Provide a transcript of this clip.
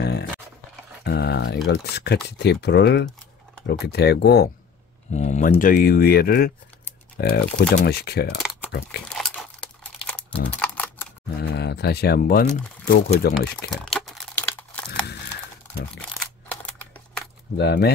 이걸 스카치 테이프를 이렇게 대고 먼저 이 위에를 고정을 시켜요. 이렇게. 다시 한번 또 고정을 시켜요. 이렇게. 그 다음에.